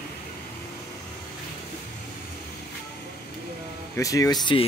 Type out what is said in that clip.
Yoshi, Yoshi.